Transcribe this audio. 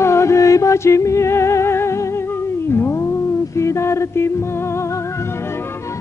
Dei baci miei non fidarti mai.